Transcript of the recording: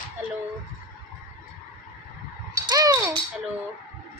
Hello, hello.